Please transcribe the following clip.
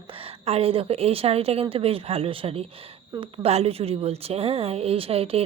আর এই দেখো, এই শাড়িটা কিন্তু বেশ ভালো শাড়ি, বালুচুরি বলছে। হ্যাঁ, এই শাড়িটা।